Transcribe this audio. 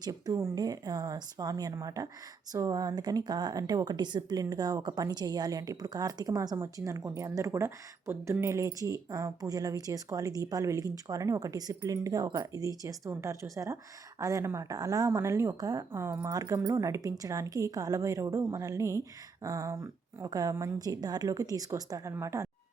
చెప్తూ ఉండే స్వామి అనమాట. సో అందుకని అంటే ఒక డిసిప్లిన్గా ఒక పని చేయాలి అంటే, ఇప్పుడు కార్తీక మాసం వచ్చిందనుకోండి, అందరూ కూడా పొద్దున్నే లేచి పూజలు అవి చేసుకోవాలి, దీపాలు వెలిగించుకోవాలని ఒక డిసిప్లిన్డ్గా ఒక ఇది చేస్తూ ఉంటారు చూసారా, అదనమాట. అలా మనల్ని ఒక మార్గంలో నడిపించడానికి కాలభైరవుడు మనల్ని ఒక మంచి దారిలోకి తీసుకొస్తాడనమాట.